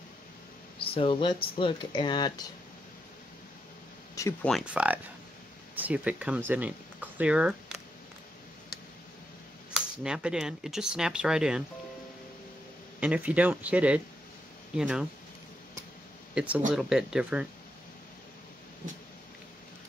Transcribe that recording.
So let's look at 2.5. See if it comes in any clearer. Snap it in. It just snaps right in. And if you don't hit it, you know, it's a little bit different.